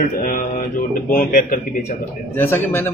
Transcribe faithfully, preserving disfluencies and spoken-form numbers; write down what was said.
जो डिब्बों में पैक करके बेचा करते थे। जैसा कि मैंने।